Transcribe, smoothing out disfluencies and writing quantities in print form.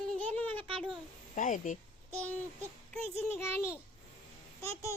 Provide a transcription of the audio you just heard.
दे ना मला काढून. काय ते? ते ते गाणे ते.